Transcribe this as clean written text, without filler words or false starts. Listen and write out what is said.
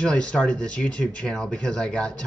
Originally started this YouTube channel because I got